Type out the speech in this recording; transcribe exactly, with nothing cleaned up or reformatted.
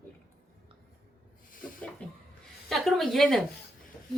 자, 그러면 얘는.